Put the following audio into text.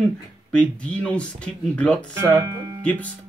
Bedienungstittenglotzer gibst.